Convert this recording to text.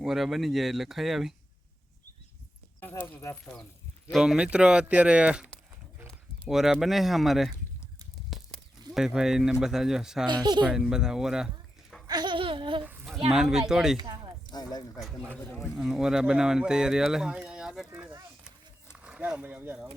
ઓરા બની જાય એટલે ખાઈ આવી. તો મિત્રો, અત્યારે ઓરા બને છે અમારે. ભાઈ ભાઈ ને બધા જો, સાહસભાઈ ને બધા ઓરા માંડવી તોડી અને ઓરા બનાવવાની તૈયારી હાલે.